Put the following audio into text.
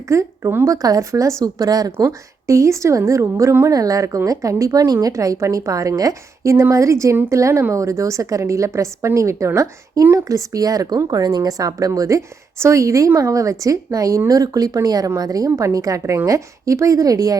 ரொம்ப கலர்ஃபுல்லாக சூப்பராக இருக்கும். டேஸ்ட்டு வந்து ரொம்ப ரொம்ப நல்லா இருக்குங்க. கண்டிப்பாக நீங்கள் ட்ரை பண்ணி பாருங்கள். இந்த மாதிரி ஜென்டிலாக நம்ம ஒரு தோசை கரண்டியில் ப்ரெஸ் பண்ணி விட்டோன்னா இன்னும் கிறிஸ்பியாக இருக்கும் குழந்தைங்க சாப்பிடும்போது. ஸோ இதே மாவை வச்சு நான் இன்னொரு குழிப்பணியாரம் மாதிரியும் பண்ணி காட்டுறேங்க. இப்போ இது ரெடி.